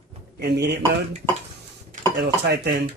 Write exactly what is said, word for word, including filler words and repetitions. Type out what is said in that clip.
Immediate mode, it'll type in.